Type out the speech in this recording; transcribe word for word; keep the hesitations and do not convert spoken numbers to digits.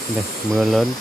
Đây, mưa lớn.